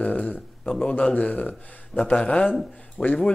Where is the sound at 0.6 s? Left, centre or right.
Left.